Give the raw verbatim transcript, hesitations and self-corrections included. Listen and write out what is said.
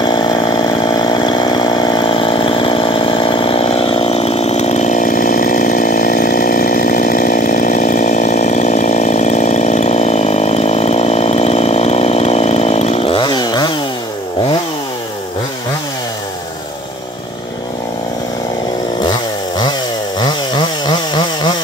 (no speech)